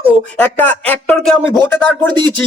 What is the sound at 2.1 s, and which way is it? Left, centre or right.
Speech, centre.